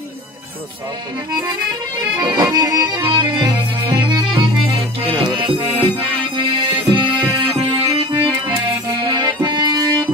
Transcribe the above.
(no speech)